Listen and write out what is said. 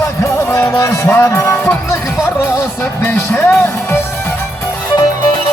Karalarsan fındık parası peşe.